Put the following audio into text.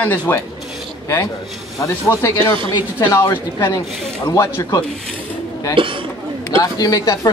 Is wet. Okay? Now this will take anywhere from 8 to 10 hours depending on what you're cooking. Okay? Now after you make that first